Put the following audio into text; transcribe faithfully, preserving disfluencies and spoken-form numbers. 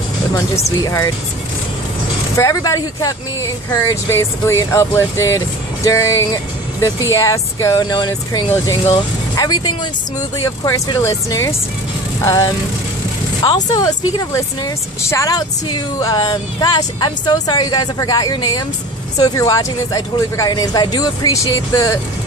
A bunch of sweethearts. For everybody who kept me encouraged, basically, and uplifted during the fiasco known as Kringle Jingle. Everything went smoothly, of course, for the listeners. Um, also, speaking of listeners, shout out to, um, gosh, I'm so sorry, you guys, I forgot your names. So if you're watching this, I totally forgot your names, but I do appreciate the